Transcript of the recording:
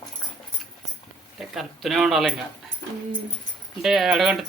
అంటే కలుపుతూనే ఉండాలి ఇంకా. అంటే అడగంట.